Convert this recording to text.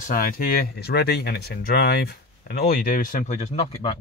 Side here, it's ready and it's in drive, and all you do is simply just knock it back.